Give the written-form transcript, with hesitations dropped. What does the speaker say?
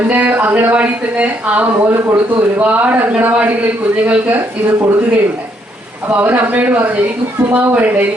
എന്റെ അങ്കണവാടി തന്നെ ആ മോന് കൊടുത്തു. ഒരുപാട് അങ്കണവാടികളിൽ കുഞ്ഞുങ്ങൾക്ക് ഇത് കൊടുക്കുകയുണ്ടായി. അപ്പൊ അവൻ അമ്മയോട് പറഞ്ഞു, എനിക്ക് ഉപ്പുമാവ് വേണ്ട, എനിക്ക്.